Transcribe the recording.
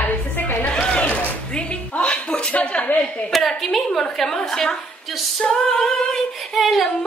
Ese se cae en la piscina. Really? Ay, muchacha. Vente, vente. Pero aquí mismo nos quedamos así. Yo soy el amor.